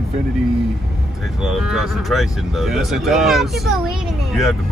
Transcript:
Infinity. Takes a lot of concentration, though. Yes, it does. You have to believe in it. You have to.